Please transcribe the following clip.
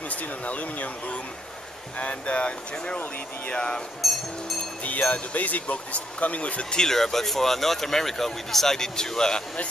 Steel and aluminum boom, and generally the basic boat is coming with a tiller, but for North America we decided to